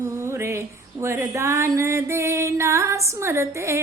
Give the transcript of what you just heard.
रे, वरदान देना स्मरते.